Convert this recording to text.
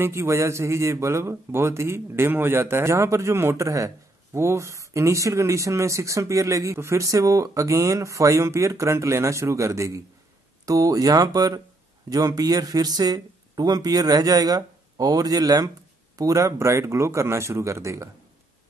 की वजह से ही ये बल्ब बहुत ही डिम हो जाता है। जहां पर जो मोटर है वो इनिशियल कंडीशन में 6 एम्पियर लेगी तो फिर से वो again 5 ampere current लेना शुरू कर देगी। तो यहाँ पर जो एम्पियर फिर से 2 एम्पियर रह जाएगा और ये लैंप पूरा ब्राइट ग्लो करना शुरू कर देगा।